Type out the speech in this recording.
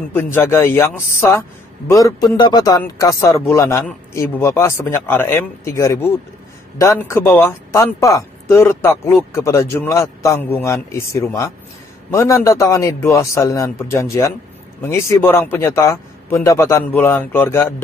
Penjaga yang sah berpendapatan kasar bulanan ibu bapa sebanyak RM 3.000 dan ke bawah tanpa tertakluk kepada jumlah tanggungan isi rumah, menandatangani dua salinan perjanjian, mengisi borang penyata pendapatan bulanan keluarga.